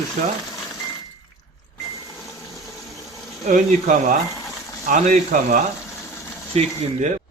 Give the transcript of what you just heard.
Duşa ön yıkama, ana yıkama şeklinde.